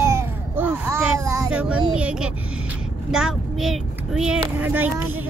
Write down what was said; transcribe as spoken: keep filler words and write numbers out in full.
Oof, that's so gonna be okay. Now we're we're like.